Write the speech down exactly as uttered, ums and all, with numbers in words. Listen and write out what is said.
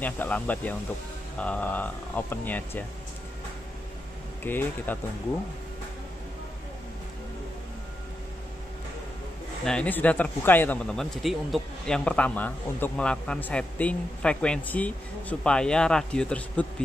Ini agak lambat ya untuk uh, opennya aja. Oke, kita tunggu. Nah, ini sudah terbuka ya teman-teman. Jadi untuk yang pertama, untuk melakukan setting frekuensi supaya radio tersebut